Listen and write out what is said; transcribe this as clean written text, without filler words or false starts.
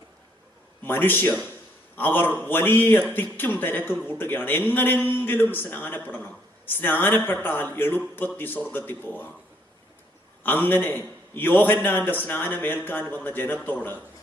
മനുഷ്യർ അവർ വലിയ തിക്കും തിരക്കും കൂട്ടുകയാണ്. എങ്ങനെങ്കിലും സ്നാനപ്പെടണം, സ്നാനപ്പെട്ടാൽ എളുപ്പത്തിൽ സ്വർഗത്തിൽ പോകാം. അങ്ങനെ യോഹന്നാന്റെ സ്നാനമേൽക്കാൻ വന്ന ജനത്തോട്